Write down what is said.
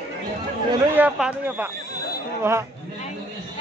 Ano ya, paano ya, Pak? Wah.